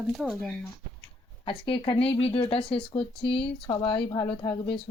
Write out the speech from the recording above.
তো ওই জন্য। আজকে এখানেই ভিডিওটা শেষ করছি। সবাই ভালো থাকবে।